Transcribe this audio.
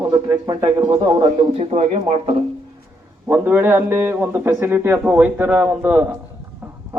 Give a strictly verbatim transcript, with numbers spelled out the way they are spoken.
ಒಂದು ಟ್ರೀಟ್ಮೆಂಟ್ ಆಗಿರ್ಬೋದು, ಅವ್ರು ಅಲ್ಲಿ ಉಚಿತವಾಗಿ ಮಾಡ್ತಾರೆ. ಒಂದು ವೇಳೆ ಅಲ್ಲಿ ಒಂದು ಫೆಸಿಲಿಟಿ ಅಥವಾ ವೈದ್ಯರ ಒಂದು.